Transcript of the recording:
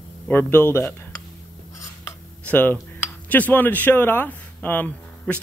or buildup. So just wanted to show it off. We're